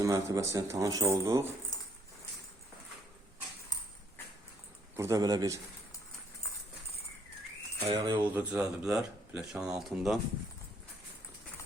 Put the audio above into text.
Mərtəbəsinə tanış olduq. Burada belə bir ayaq yolu da düzəldiblər pilləkənin altında.